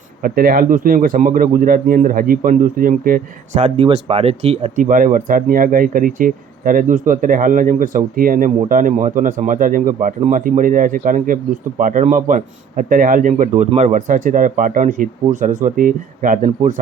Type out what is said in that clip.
અત્યારે હાલ દોસ્તો, જેમ કે સમગ્ર ગુજરાતની અંદર હજી પણ દોસ્તો, જેમ કે 7 દિવસ ભારેથી અતિભારે વરસાદની આગાહી કરી છે. ત્યારે દોસ્તો, અત્યારે હાલના જેમ કે સૌથી અને મોટા અને મહત્ત્વના સમાચાર જેમ કે પાટણમાંથી મળી રહ્યા છે, કારણ કે દોસ્તો, પાટણમાં પણ અત્યારે હાલ જેમ કે ધોધમાર વરસાદ છે. ત્યારે પાટણ, સિદ્ધપુર, સરસ્વતી, રાધનપુર.